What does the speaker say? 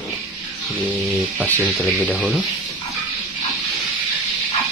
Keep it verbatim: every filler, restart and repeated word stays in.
Dipasin terlebih dahulu.